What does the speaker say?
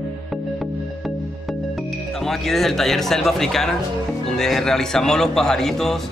Estamos aquí desde el taller Selva Africana, donde realizamos los pajaritos.